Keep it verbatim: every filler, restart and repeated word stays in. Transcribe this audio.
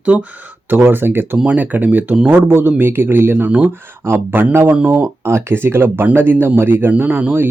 ತಗೊಳ್ಳೋರ ಸಂಖ್ಯೆ ತುಂಬಾ ಕಡಿಮೆ ಇತ್ತು. ನೋಡ್ಬೋದು ಮೇಕೆಗಳಿಲ್ಲಿ ನಾನು ಆ ಬಣ್ಣವನ್ನು, ಆ ಕೆಸಿಗಳ ಬಣ್ಣದಿಂದ ಮರಿಗಳನ್ನ ನಾನು ಇಲ್ಲಿ.